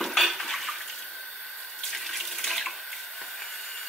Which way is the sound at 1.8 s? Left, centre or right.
Centre.